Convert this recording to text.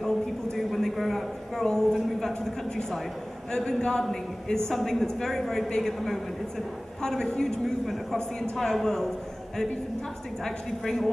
Old people do when they grow old and move out to the countryside. Urban gardening is something that's very, very big at the moment. It's a part of a huge movement across the entire world, and it'd be fantastic to actually bring all